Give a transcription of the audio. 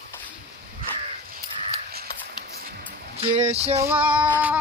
Keshava.